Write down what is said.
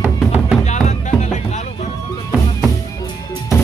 Sambil jalan dan lagi lalu baru sambil jalan.